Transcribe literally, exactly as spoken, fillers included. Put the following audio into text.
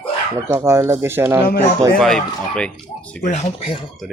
Nagkakahalaga siya ng Wala man akong two five. two five. Okay. Sige. Wala akong pera. Tuloy.